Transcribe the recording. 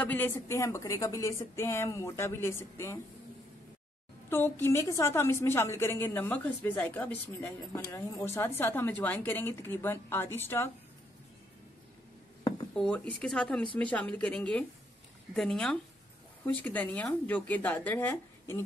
भी ले सकते हैं, बकरे का भी ले सकते हैं, मोटा भी ले सकते हैं। तो कीमे के साथ हम इसमें शामिल करेंगे नमक हस्बे जायका, बिस्मिल्लाहिर्रहमानिर्रहीम। और साथ ही साथ हम अजवाइन करेंगे तकरीबन आधी स्टॉक। और इसके साथ हम इसमें शामिल करेंगे धनिया, खुश्क धनिया जो कि दादर है, यानी।